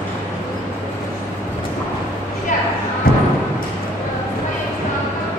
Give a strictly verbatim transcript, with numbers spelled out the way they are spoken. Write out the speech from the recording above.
Ребят,